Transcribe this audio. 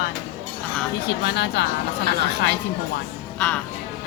อ่าฮะ ที่คิดว่าน่าจะลักษณะคล้ายๆทิมโพวัน อ่า